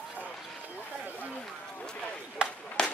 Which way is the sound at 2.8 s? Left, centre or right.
Centre.